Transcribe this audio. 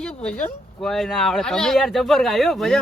ભજન. કોઈ ના આવડે, તમે યાર જબર ગાયો ભજન.